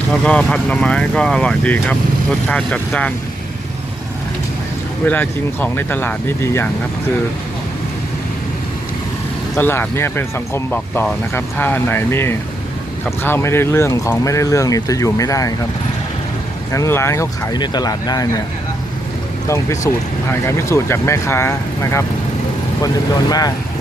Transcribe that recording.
แล้วก็ผัดหน่อไม้ก็อร่อยดีครับ รสชาติจัดจ้าน เวลากินของในตลาดนี่ดีอย่างครับ คือ ตลาดเนี่ยเป็นสังคมบอกต่อนะครับ ถ้าอันไหนนี่กับข้าวไม่ได้เรื่องของไม่ได้เรื่องเนี่ยจะอยู่ไม่ได้ครับงั้นร้านเขาขายอยู่ในตลาดได้เนี่ย ต้องพิสูจน์ผ่านการพิสูจน์จากแม่ค้านะครับ คนจำนวนมาก